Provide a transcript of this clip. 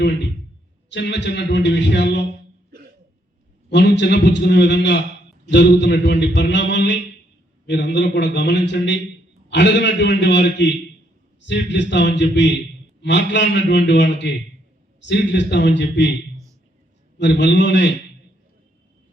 చిన్న చిన్నటువంటి విషయాల్లో మనం చిన్నపుచ్చుకునే విధంగా జరుగుతున్నటువంటి పరిణామాల్ని మీరందరూ కూడా గమనించండి. అడగనటువంటి వారికి సీట్లు ఇస్తామని చెప్పి, మాట్లాడినటువంటి వాళ్ళకి సీట్లు ఇస్తామని చెప్పి మరి మనలోనే.